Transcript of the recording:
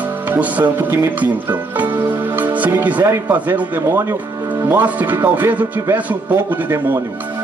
O santo que me pintam. Se me quiserem fazer um demônio, mostre que talvez eu tivesse um pouco de demônio.